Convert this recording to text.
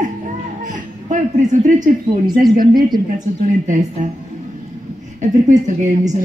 Poi ho preso tre ceffoni, sei sgambetti e un calzottone in testa. È per questo che mi sono